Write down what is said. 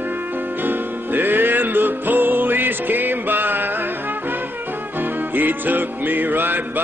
Then the police came by. He took me right by.